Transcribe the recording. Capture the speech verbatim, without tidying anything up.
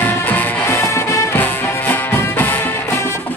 (no speech)